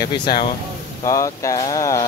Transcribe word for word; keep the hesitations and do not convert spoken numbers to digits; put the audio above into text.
Ở phía sau có cá.